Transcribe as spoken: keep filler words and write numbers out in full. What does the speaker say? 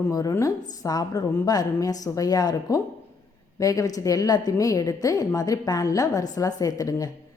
மொறுன்னு சாப்பிட ரொம்ப அருமையாக சுவையாக இருக்கும். வேக வச்சது எல்லாத்தையுமே எடுத்து இது மாதிரி பேனில் வரிசலாக சேர்த்துடுங்க.